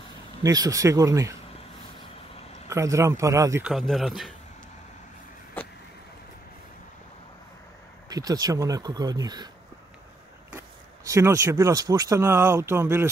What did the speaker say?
Nisu sigurni kad rampa radi, kad ne radi. Pitaćemo nekoga od njih. Sinoć je bila spuštena, a automobili